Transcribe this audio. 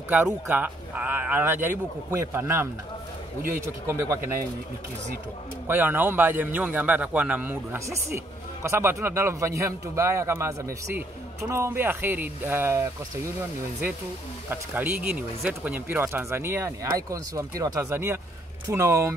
Karuka anajaribu kukwepa namna, ujue hicho kikombe kwake naye ni kizito. Kwa hiyo anaomba aje mnyonge ambaye atakuwa na mudu, na sisi kwa sababu hatuna tunalomfanyia mtu baya kama Azam FC, tunawaombea kheri. Coastal Union ni wenzetu katika ligi, ni wenzetu kwenye mpira wa Tanzania, ni icons wa mpira wa Tanzania, tunawaombea.